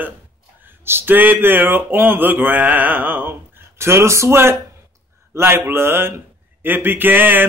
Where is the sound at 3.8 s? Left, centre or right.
Right.